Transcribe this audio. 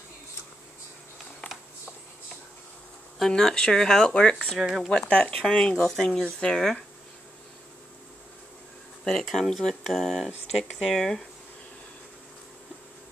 I'm not sure how it works or what that triangle thing is there, but it comes with the stick there.